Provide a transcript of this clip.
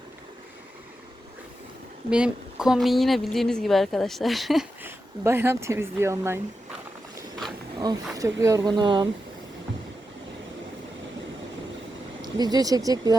Benim kombin yine bildiğiniz gibi arkadaşlar. Bayram temizliği online. Of, çok yorgunum. Video çekecek bile.